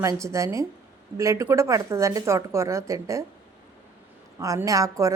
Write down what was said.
మంచిదని. బ్లడ్ కూడా పడుతుందండి తోటకూర తింటే. అన్ని ఆకుకూర.